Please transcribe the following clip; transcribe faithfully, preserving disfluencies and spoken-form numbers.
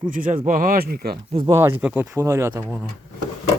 Включиться з багажника. Ну, з багажника, от фонаря там воно.